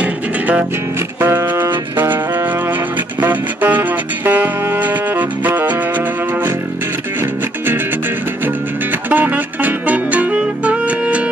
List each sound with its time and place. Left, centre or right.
0.0 s music: centre
1.2 s music: right
9.1 s music: right